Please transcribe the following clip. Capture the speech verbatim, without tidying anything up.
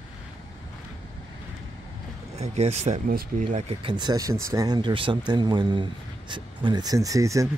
I guess that must be like a concession stand or something when, when it's in season.